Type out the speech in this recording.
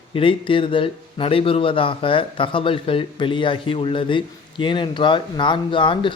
இடைத்தேர்தல் நடைபெறுவதாக தகவல்கள் வெளியாகி உள்ளது. ஏனென்றால் 4 ஆண்டு.